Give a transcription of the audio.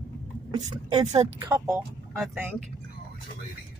It's a couple, I think. No, it's a lady.